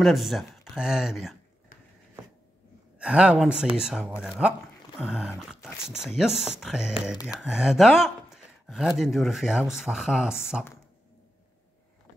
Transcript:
بزاف. Très bien. ها هو نصيص، ها هو دابا ها أنا قطعت نصيص. Très bien. هذا غادي نديرو فيها وصفه خاصة.